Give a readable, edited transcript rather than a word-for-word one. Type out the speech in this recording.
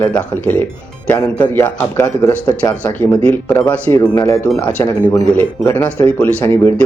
दाखल केले. त्यानंतर या अपघातग्रस्त चारचाकीमधील प्रवासी रुग्णालयातून अचानक निघून गेले. घटनास्थळी पोलिसांनी भेट.